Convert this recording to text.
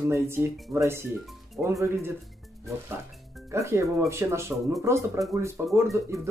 Найти в России. Он выглядит вот так. Как я его вообще нашел? Мы просто прогулились по городу и вдруг